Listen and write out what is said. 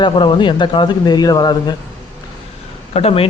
குறை வந்து எந்த காலத்துக்கு இந்த ஏரியாவில் வராதுங்க. கரெக்டாக மெயின்.